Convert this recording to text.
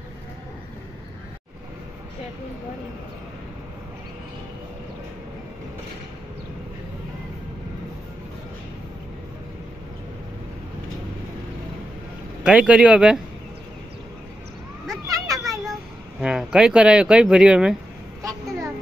કઈ કર્યું હવે? હા, કઈ કરાયું, કઈ ભર્યું અમે?